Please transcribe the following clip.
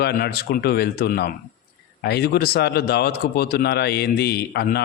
నడుచుకుంటూ వెళ్తున్నాం. ఐదుగురు సార్లు దావత్కు పోతున్నారా ఏంది అన్నాడు.